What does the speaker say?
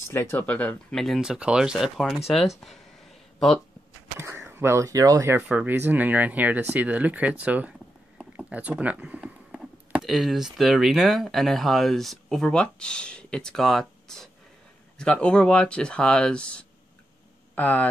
Lights up with millions of colours, it apparently says. But, well, you're all here for a reason, and you're in here to see the Lootcrate, so let's open it. It is the arena, and it has Overwatch. It's got Overwatch. It has